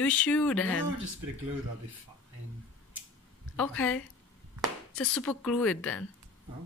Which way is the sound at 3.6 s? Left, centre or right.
Centre.